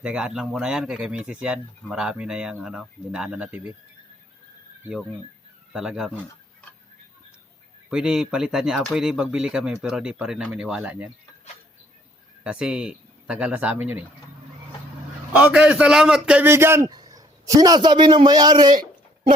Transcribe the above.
Tiyagaan lang muna yan kay misis yan. Marami na yung ano, dinaanan na TV. Yung talagang pwede palitan niya, pwede magbili kami pero di pa rin namin iwala niyan. Kasi tagal na sa amin yun eh. Okay, salamat kaibigan. Sinasabi ng may-ari.